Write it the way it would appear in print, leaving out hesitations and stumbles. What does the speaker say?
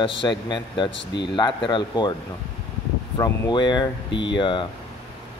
Segment, that's the lateral cord, no? From where the